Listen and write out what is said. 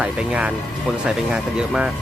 ส่ไปงาน คนใส่ไปงานกันเยอะมาก